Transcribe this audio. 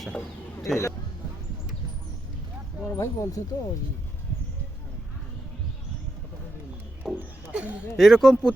ঠিক। বড় ভাই বলছে তো। এরকম।